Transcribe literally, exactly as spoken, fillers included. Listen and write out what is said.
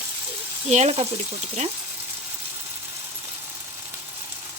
ஏலக்காய் பொடி போட்டுக்கிறேன்.